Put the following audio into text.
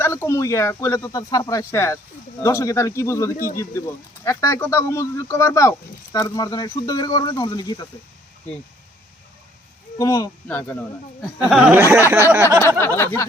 তাহলে কমুই গিয়া কইলে তো তার সারপ্রাইজ শেষ। দর্শকে তাহলে কি বুঝবো যে কি গিফট দিব? একটা কথা কমু, যদি কভার পাও তাহলে তোমার জন্য শুদ্ধ করে কভার তোমার জন্য গিফট আছে। কি? কমু? না, কেন না।